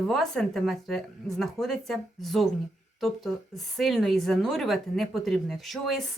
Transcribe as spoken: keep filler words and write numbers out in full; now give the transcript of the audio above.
два сантиметри знаходиться ззовні. Тобто сильно її занурювати не потрібно. Якщо ви